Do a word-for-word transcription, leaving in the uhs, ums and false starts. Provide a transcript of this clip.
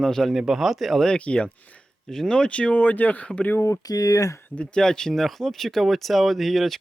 На жаль, не багатий, але як є. Жіночий одяг, брюки, дитячий на хлопчика, оця от гірочка.